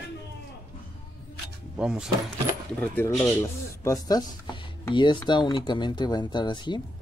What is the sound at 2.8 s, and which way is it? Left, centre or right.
Speech, centre.